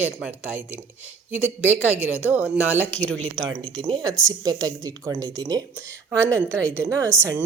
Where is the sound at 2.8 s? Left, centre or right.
Centre.